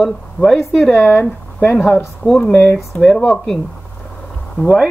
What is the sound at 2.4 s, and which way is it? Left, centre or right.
Speech, left.